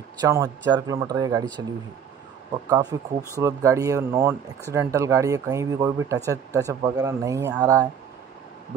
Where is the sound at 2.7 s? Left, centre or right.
Centre.